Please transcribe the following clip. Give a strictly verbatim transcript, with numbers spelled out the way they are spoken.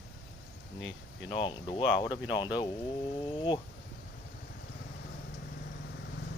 นี่พี่น้องดูเอาเด้อพี่น้องเด้อโอ้